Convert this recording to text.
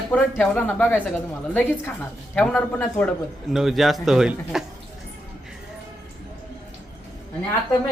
परत ठेवला ना, बघायचं का तुम्हाला? लगेच खाणार, ठेवणार पण नाही थोडं पण. नो, जास्त होईल. आणि आता मी.